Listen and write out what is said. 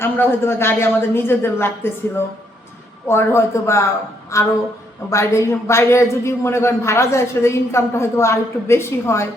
আমরা হয়তো বা গাড়ি আমাদের নিজেদের লাগতেছিল, ওর হয়তো বা আরও বাইরে বাইরে যদি মনে করেন ভাড়া যায়, সেটা ইনকামটা হয়তো আর একটু বেশি হয়।